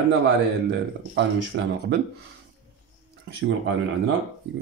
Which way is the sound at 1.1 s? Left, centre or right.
Right.